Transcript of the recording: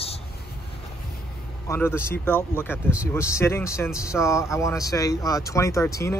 Under the seatbelt, look at this. It was sitting since I want to say 2013.